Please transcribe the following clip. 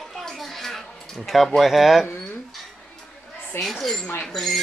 And cowboy hat. Mm-hmm. Santa might bring you.